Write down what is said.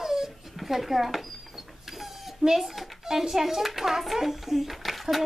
Good girl. Miss Enchanter, pass it. Put it.